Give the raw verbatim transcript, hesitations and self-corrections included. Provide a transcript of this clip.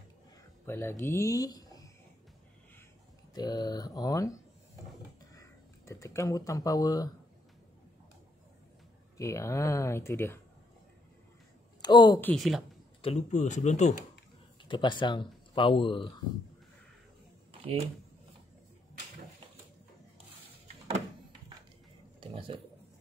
Apa lagi? Kita on. Kita tekan butang power. Okey, ah, itu dia. Oh, okey, silap. Terlupa sebelum tu. Kita pasang power. Okey. Kita masuk.